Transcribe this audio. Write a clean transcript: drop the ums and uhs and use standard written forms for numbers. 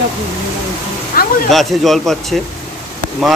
গাছে জল পাচ্ছে। মা।